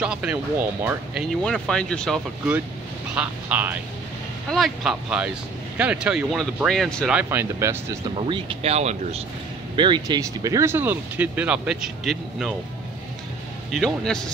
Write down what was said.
Shopping at Walmart and you want to find yourself a good pot pie. I like pot pies. Gotta tell you, one of the brands that I find the best is the Marie Callender's. Very tasty. But here's a little tidbit I'll bet you didn't know. You don't necessarily